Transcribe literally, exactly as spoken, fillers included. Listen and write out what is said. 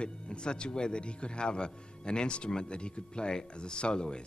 In such a way that he could have a, an instrument that he could play as a soloist.